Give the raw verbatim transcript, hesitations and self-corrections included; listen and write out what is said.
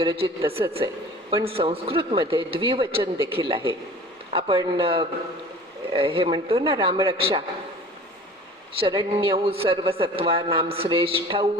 इंग्रजीत तसंच आहे, पण संस्कृतमध्ये द्विवचन देखील आहे. आपण हे म्हणतो ना, रामरक्षा, शरण्यौ सर्वसत्वानां श्रेष्ठौ.